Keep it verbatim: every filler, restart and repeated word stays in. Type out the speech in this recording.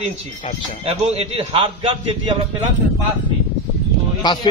ইঞ্চি। আচ্ছা। এবং এটির হার্ড গার্ড যেটি আমরা পেলাম সেটা পাঁচ ফিট। পাঁচ।